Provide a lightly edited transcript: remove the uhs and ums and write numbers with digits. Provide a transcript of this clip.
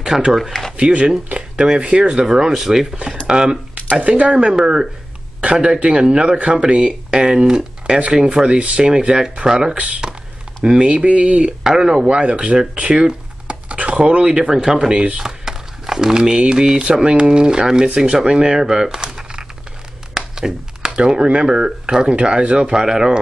Contour Fusion. Then we have here's the Verona sleeve. I think I remember contacting another company and asking for the same exact products. Maybe, I don't know why though, because they're two totally different companies. Maybe something, I'm missing something there, but I don't remember talking to iZillPod at all.